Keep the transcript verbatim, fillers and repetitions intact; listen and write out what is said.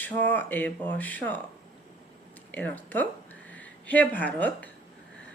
স এব স। এর অর্থ, হে ভারত।